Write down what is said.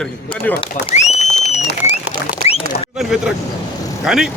జరిగింది. ధన్యవాదాలు. దానికి వ్యతిరేకంగా కానీ.